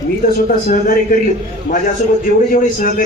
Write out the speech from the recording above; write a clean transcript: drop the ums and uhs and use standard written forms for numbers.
मी तर स्वतः सहकार्य करील, माझ्यासोबत जेवढे जेवढे सहकार्य.